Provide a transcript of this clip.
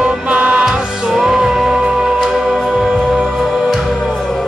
My soul.